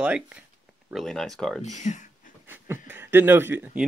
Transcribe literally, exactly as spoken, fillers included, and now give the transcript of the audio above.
Like really nice cards. Didn't know if you, you